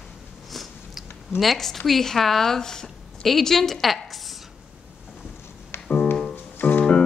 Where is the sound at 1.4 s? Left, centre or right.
Centre.